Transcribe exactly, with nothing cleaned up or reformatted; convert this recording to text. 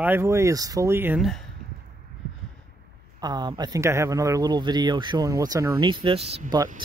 Driveway is fully in. Um, I think I have another little video showing what's underneath this, but